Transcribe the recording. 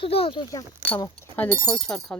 Su dolduracağım. Tamam. Hadi koy çarkalı.